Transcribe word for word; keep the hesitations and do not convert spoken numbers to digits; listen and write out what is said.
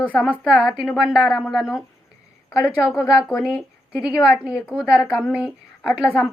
సమస్త తినుబండారములను కడుచౌకగా కొని తిరిగి వాటిని ఎక్కువ ధరకు అమ్మి అట్లా.